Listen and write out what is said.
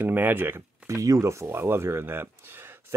Magic. Beautiful. I love hearing that.